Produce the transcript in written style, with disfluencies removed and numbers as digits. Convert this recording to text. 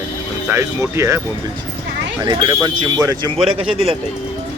पण साईज मोठी आहे बोंबीलची. आणि इकडे पण चिंबोऱ्या. चिंबोऱ्या कशा दिल्या ताई?